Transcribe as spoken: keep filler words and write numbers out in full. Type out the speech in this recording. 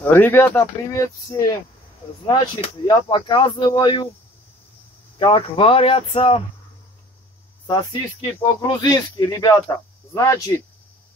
Ребята, привет всем! Значит, я показываю, как варятся сосиски по-грузински, ребята. Значит,